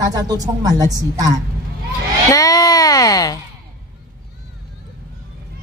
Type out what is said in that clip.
大家都充满了期待。 네.